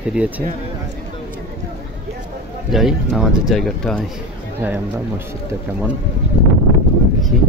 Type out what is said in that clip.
দিয়েছে। যাই নামাজের জায়গাটা যাই আমরা, মসজিদটা কেমন দেখি।